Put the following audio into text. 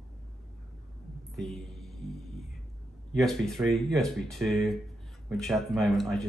The USB 3, USB 2, which at the moment I